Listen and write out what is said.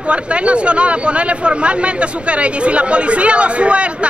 Cuartel Nacional a ponerle formalmente su querella y si la policía lo suelta.